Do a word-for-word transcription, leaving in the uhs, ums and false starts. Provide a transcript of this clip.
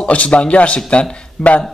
Açıdan gerçekten ben